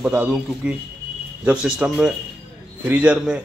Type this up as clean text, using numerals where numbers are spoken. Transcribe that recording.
बता दूं, क्योंकि जब सिस्टम में फ्रीजर में।